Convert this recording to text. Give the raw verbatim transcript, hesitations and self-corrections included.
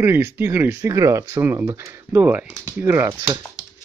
Грызть, не грызть, играться надо. Давай, играться.